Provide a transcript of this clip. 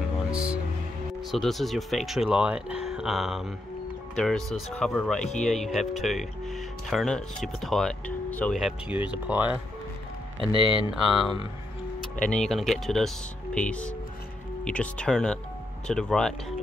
Ones. So this is your factory light. There is this cover right here. You have to turn it super tight, so you have to use a plier, and then you're gonna get to this piece. You just turn it to the right.